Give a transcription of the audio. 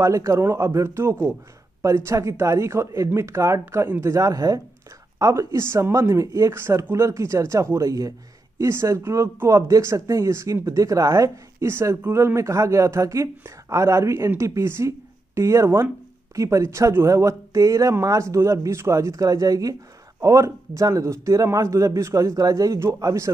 वाले करोड़ों अभ्यर्थियों को परीक्षा की तारीख और एडमिट कार्ड का इंतजार है। अब इस संबंध में एक सर्कुलर की चर्चा हो रही है। इस सर्कुलर को आप देख सकते हैं, ये स्क्रीन पर दिख रहा है। इस सर्कुलर में कहा गया था कि RRB NTPC tier 1 की परीक्षा जो है वह 13 मार्च 2020 को आयोजित कराई जाएगी। और जान ले दोस्त, 13 मार्च 2020 को आयोजित कराई जाएगी। जो अभी।